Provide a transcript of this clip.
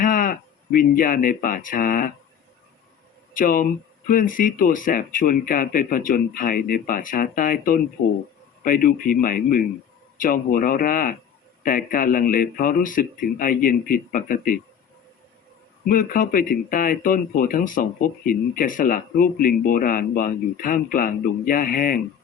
5 วิญญาณในป่าช้า จอม เพื่อนซี้ตัวแสบชวนการไปผจญภัยในป่าช้าใต้ต้นโพ ไปดูผีไหมมึง จอมหัวเราะร่า แต่การลังเลเพราะรู้สึกถึงไอเย็นผิดปกติ เมื่อเข้าไปถึงใต้ต้นโพทั้งสองพบหินแกะสลักรูปลิงโบราณวางอยู่ท่ามกลางดงหญ้าแห้ง